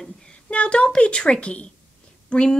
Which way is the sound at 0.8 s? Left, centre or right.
Centre.